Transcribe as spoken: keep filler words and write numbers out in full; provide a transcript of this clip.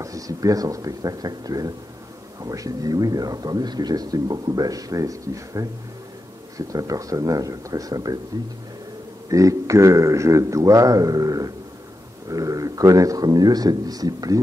Participer à son spectacle actuel. Alors moi j'ai dit oui, bien entendu, parce que j'estime beaucoup Bachelet et ce qu'il fait. C'est un personnage très sympathique et que je dois euh, euh, connaître mieux cette discipline.